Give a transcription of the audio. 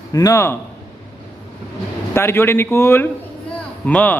ન. તારી જોડે નિકુલ? મ.